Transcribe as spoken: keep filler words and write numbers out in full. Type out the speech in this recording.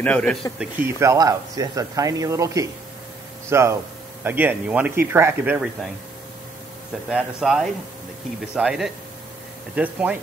Notice the key fell out. See, that's a tiny little key. So again, you want to keep track of everything. Set that aside, and the key beside it. At this point,